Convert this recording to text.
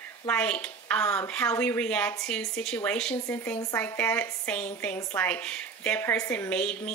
Like how we react to situations and things like that, saying things like, that person made me.